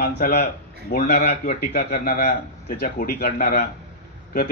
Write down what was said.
माणसाला बोलणारा किंवा टीका करणारा, त्याच्या खोडी काढणारा किंवा.